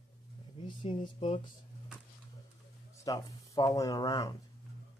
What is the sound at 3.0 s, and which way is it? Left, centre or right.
Speech, centre.